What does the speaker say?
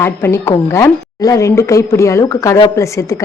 Add பண்ணிக்கோங்க. நல்லா 2 கைப்பிடி அளவுக்கு கருவேப்பிலை சேர்த்து.